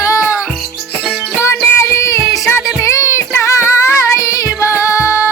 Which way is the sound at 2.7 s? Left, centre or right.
Left.